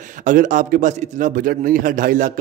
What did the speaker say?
अगर आपके पास इतना बजट नहीं है 2.5 लाख का।